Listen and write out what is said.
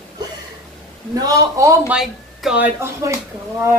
No, oh my God, oh my God.